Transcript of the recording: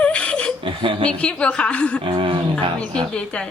มีคลิปอยู่ค่ะ อ่าครับ มีคลิปดีใจ